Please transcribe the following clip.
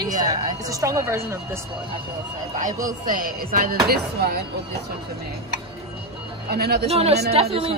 Yeah, it's a stronger version of this one. I feel so. But I will say it's either this one or this one for me. Oh, no, not this one. No, it's definitely